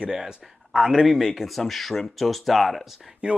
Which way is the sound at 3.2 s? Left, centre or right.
Right.